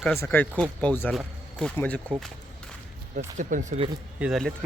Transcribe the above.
सकाळ सकाळी खूप पाऊस झाला, खूप म्हणजे खूप. रस्ते पण सगळे हे झालेत.